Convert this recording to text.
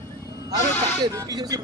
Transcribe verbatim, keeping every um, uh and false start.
আরে তাকে রুটি।